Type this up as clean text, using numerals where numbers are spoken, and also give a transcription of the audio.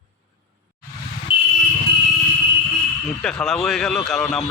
মুডটা খারাপ হয়ে গেল, কারণ আমরা।